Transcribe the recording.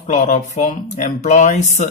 Chloroform employs